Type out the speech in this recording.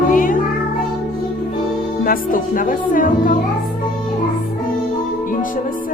Наступна веселка. Інша веселка.